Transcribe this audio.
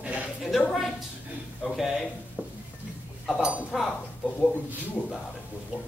And they're right, okay, about the problem. But what we do about it was what